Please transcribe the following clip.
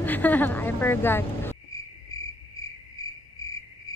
I forgot.